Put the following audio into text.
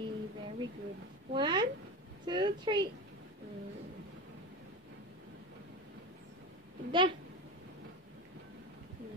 Very good. 1, 2, 3. Da.